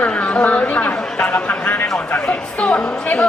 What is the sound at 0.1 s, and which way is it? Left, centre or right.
Chatter, centre.